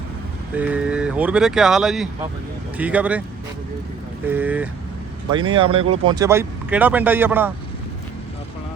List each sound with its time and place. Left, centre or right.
0.5 s speech: centre
4.3 s speech: centre
5.3 s speech: centre